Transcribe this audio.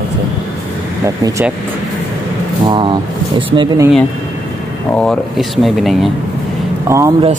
Let me check. हाँ, इसमें भी नहीं है और इसमें भी नहीं है। आर्म।